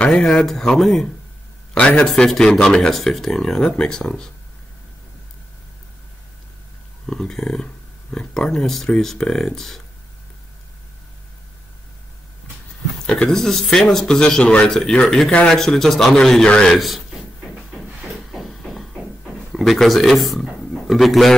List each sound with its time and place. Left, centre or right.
0.0 s a man's voice: centre
1.7 s a man's voice: centre
7.1 s speech: centre
13.0 s a man's voice: centre
16.7 s a sound: centre
19.5 s speech: centre